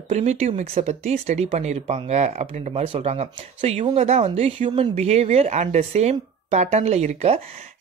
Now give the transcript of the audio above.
Primitive மிக்ஸை பற்றி study பண்ணியிருப்பாங்க அப்படின்ற மாதிரி சொல்கிறாங்க. ஸோ இவங்க தான் வந்து human behaviour and same பேட்டர்னில் இருக்க.